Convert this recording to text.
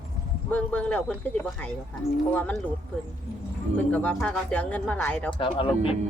เบิ่งแล้วเพิ่นคือสิบ่ให้หรอกค่ะ เพราะว่ามันหลุดเพิ่น เพิ่นก็ว่าพาเขาเสียเงินมาหลายดอก ครับเอาลองพิมพ์